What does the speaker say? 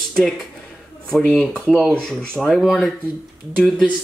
Stick for the enclosure. So I wanted to do this.